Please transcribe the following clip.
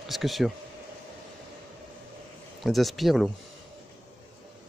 Presque sûr. Elles aspirent l'eau.